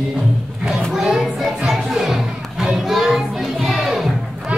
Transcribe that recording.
Penguins attention! Penguins begin!